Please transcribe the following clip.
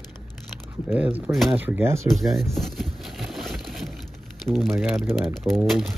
Yeah, it's pretty nice for gassers, guys. Oh my god, look at that gold.